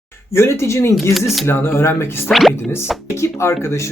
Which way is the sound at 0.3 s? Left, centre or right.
Left.